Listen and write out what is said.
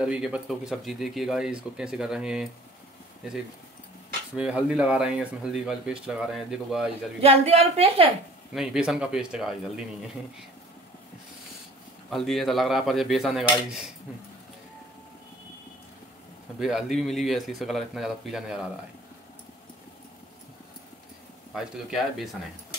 अरबी के पत्तों की सब्जी देखिए गाइस, इसको कैसे कर रहे हैं, जैसे इसमें हल्दी लगा रहे हैं, इसमें हल्दी वाली पेस्ट लगा रहे हैं। देखो गाइस, अरबी हल्दी वाला पेस्ट है नहीं, बेसन का पेस्ट है गाइस, हल्दी नहीं है। हल्दी ऐसा लग रहा है पर ये बेसन है गाइस, हल्दी भी मिली हुई है इसलिए इसका कलर इतना ज़्यादा पीला नजर आ रहा है गाइस। तो जो क्या है, बेसन है।